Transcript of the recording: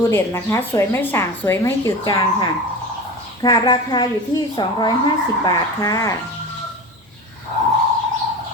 เด่นนะคะ สวยไม่ส่างสวยไม่จืดจางค่ะ ค่ะราคาอยู่ที่ 250 บาทค่ะ